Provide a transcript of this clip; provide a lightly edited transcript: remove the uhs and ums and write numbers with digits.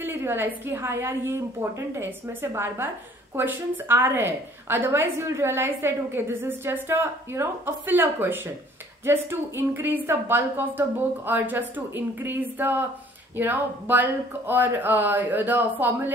Realize कि हाँ यार ये important है, इसमें से बार बार questions आ रहे हैं. Otherwise you will realize that okay, this is just a filler question, just to increase the bulk of the book or just to increase the bulk or the formula.